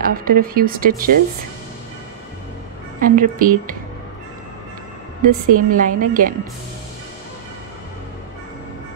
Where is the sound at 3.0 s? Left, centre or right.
Right.